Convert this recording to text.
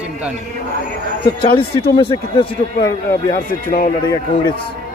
चिंता नहीं। सर, 40 सीटों में से कितने सीटों पर बिहार से चुनाव लड़ेगा कांग्रेस?